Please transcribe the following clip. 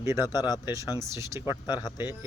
বিধাতার হাতে, স্বয়ং সৃষ্টিকর্তার হাতে।